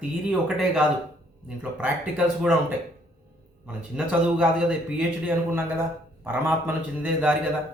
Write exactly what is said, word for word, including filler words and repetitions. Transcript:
Theory ఒకటే కాదు, దీంట్లో ప్రాక్టికల్స్ కూడా ఉంటాయి. మనం చిన్న చదువు కాదు కదా, పిహెచ్డి అనుకున్నాం కదా, పరమాత్మను చెందే దారి కదా.